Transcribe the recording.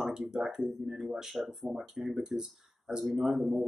Trying to give back in any way, shape or form I can, because as we know, the more